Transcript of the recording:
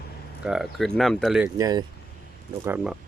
ก็ขึ้นนำแตะเลขใหญ่เนาะครับเนาะ